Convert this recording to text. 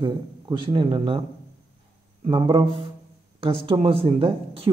Question என்னென்னா, number of customers in the queue.